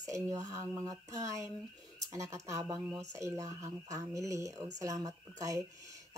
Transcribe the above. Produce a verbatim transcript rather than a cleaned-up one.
Sa inyohang mga time na nakatabang mo sa ilahang family. Og salamat pud kay.